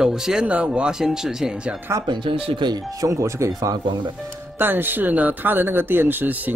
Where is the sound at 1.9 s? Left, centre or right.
Right.